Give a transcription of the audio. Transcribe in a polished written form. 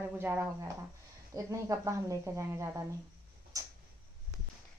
गुजारा हो गया था। तो इतना ही कपड़ा हम लेकर जाएंगे, ज़्यादा नहीं।